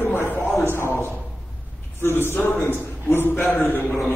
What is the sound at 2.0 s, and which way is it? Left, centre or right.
A man's voice, left.